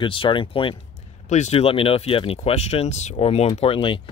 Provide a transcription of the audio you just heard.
Good starting point. Please do let me know if you have any questions, or more importantly,